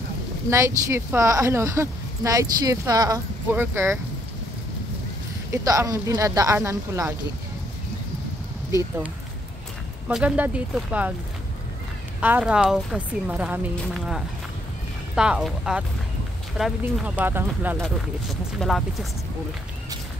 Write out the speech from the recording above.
Night shift, worker. Ito ang dinadaanan ko lagi dito. Maganda dito pag araw kasi maraming mga tao at marami ding mga batang naglalaro dito kasi malapit siya sa school.